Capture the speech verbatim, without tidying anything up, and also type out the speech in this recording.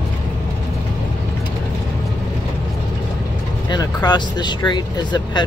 And across the street is a pet.